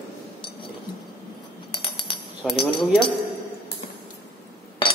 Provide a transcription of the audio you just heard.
Soluble हो गया।